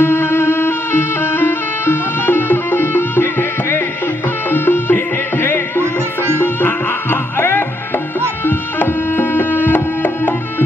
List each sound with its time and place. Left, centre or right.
0.0 s music: left
8.5 s tabla: left